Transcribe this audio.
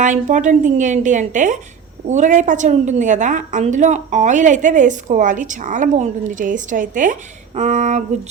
Important thing ఏంటి అంటే ఊరగాయ పచ్చడి ఉంటుంది కదా, అందులో ఆయిల్ అయితే వేసుకోవాలి, చాలా బాగుంటుంది టేస్ట్ అయితే.